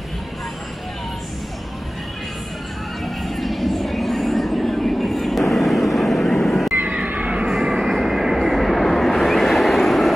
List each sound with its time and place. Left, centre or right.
3.2 s train: centre
7.1 s music: right
7.4 s vehicle: centre